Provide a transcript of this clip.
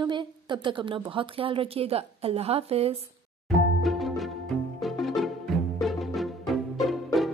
में। तब तक अपना बहुत ख्याल रखिएगा। अल्लाह हाफिज़।